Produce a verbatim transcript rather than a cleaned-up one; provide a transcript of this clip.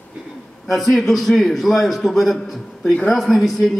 От всей души желаю, чтобы этот прекрасный весенний